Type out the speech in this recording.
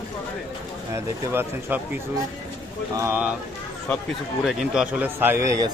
হ্যাঁ, দেখতে পাচ্ছেন সব কিছু পুড়ে কিন্তু আসলে ছাই হয়ে গেছে।